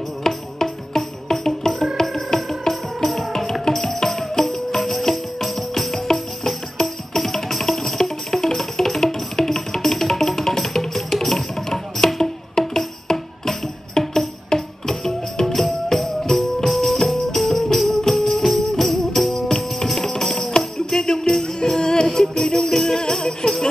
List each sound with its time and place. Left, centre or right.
0.2 s music: centre
7.2 s music: centre
20.9 s music: left; by 22.9 s centre
23.1 s music: centre